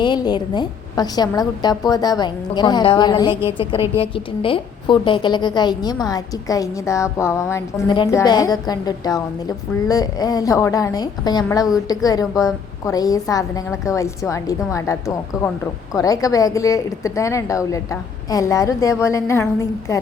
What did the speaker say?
ഇല്ലായിരുന്നു. പക്ഷെ നമ്മളെ കുട്ടാപ്പോ അതാ ഭയങ്കര കൊണ്ടുപോകാനുള്ള ലഗേജൊക്കെ റെഡിയാക്കിയിട്ടുണ്ട്. ഫുഡ് കഴിക്കലൊക്കെ കഴിഞ്ഞ് മാറ്റി കഴിഞ്ഞ് ഇതാ പോവാൻ വേണ്ടി ഒന്ന് രണ്ട് ബാഗൊക്കെ ഉണ്ട് കേട്ടോ. ഒന്നിൽ ഫുള്ള് ലോഡാണ്. അപ്പം നമ്മളെ വീട്ടിലേക്ക് വരുമ്പോൾ കുറേ സാധനങ്ങളൊക്കെ വലിച്ചു വേണ്ടിയതും വേണ്ടാത്തതും ഒക്കെ കൊണ്ടുവരും. കുറേയൊക്കെ ബാഗിൽ എടുത്തിട്ട് തന്നെ ഉണ്ടാവില്ല കേട്ടോ. എല്ലാവരും ഇതേപോലെ തന്നെയാണോ എന്ന് എനിക്കറിയില്ല.